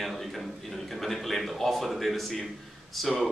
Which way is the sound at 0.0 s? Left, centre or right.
Centre.